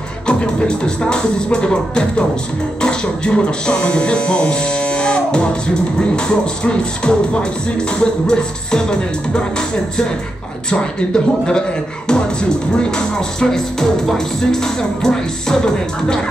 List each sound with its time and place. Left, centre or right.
0.3 s speech: centre